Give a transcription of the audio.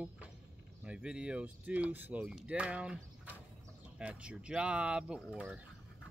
My videos do slow you down at your job or